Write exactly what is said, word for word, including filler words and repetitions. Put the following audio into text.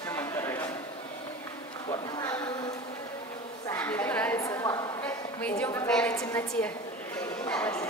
Мне нравится. Мы идем в полной темноте.